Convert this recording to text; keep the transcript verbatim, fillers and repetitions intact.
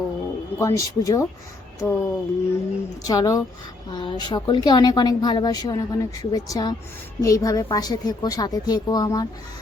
গণেশ পুজো। তো চলো, সকলকে অনেক অনেক ভালোবাসা, অনেক অনেক শুভেচ্ছা। এইভাবে পাশে থেকো, সাথে থেকো আমার।